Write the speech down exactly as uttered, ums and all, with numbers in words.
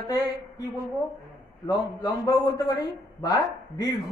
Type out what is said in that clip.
কি বলবো? লম্বাও বলতে পারি বা দীর্ঘ।